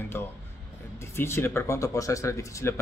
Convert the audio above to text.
Difficile per quanto possa essere difficile.